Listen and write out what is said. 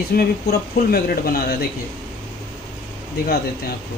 इसमें भी पूरा फुल मैग्नेट बना रहा है, देखिए दिखा देते हैं आपको।